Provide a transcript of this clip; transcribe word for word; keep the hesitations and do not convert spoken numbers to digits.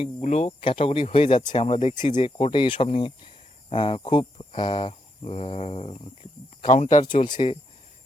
অনেকগুলো ক্যাটাগরি হয়ে যাচ্ছে। আমরা দেখছি যে কোর্টে এসব নিয়ে আহ, খুব কাউন্টার চলছে।